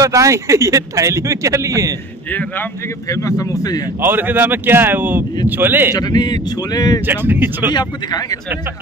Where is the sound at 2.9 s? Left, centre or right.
Left.